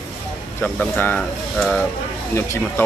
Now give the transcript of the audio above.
ចង់ដឹងថាខ្ញុំជិះម៉ូតូ។